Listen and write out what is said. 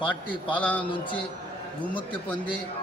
Party పాలన నుంచి విముక్తి పొంది.